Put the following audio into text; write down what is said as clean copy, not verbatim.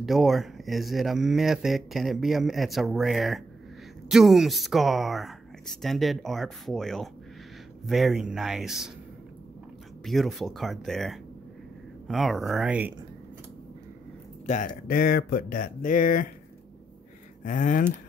Door. Is it a mythic? Can it be a... It's a rare. Doomskar. Extended art foil. Very nice. Beautiful card there. All right. That there. Put that there. And